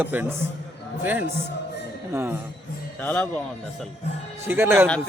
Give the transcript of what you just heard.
Friends friends చాలా బాగుంది అసలు. చీకట్లో.